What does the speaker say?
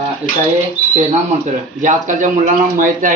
इथं आहे तेरणा मंत्र, जे आजकालच्या मुलांना माहीत आहे.